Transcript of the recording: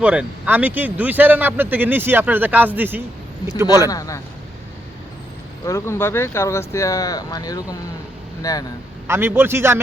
করেন, আমি কি দুই চার আপনার থেকে নিছি, আপনার যে কাজ দিছি, একটু বলেন। না না, ওরকম ভাবে কারো কাছ থেকে মানে এরকম নেয় না। আমি বলছি যে আমি।